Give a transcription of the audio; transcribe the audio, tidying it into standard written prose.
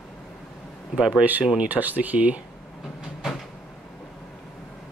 Vibration when you touch the key.